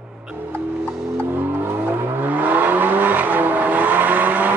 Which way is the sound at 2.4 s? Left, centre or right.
Right.